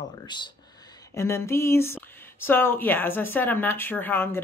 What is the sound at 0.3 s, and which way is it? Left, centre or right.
Speech, centre.